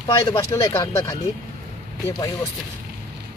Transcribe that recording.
पाय बसलेलं आहे कागदाखाली, ते पाय व्यवस्थित.